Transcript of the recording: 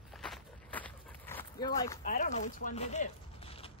You're like, I don't know which one to do.